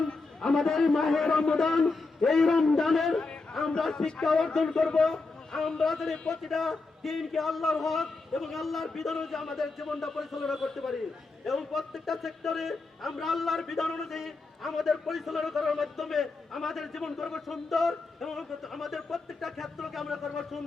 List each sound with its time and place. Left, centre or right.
0.0 s a sound: left
0.9 s a man's voice: centre
4.9 s a sound: centre
5.5 s a man's voice: centre
17.0 s a man's voice: centre
17.4 s a man's voice: centre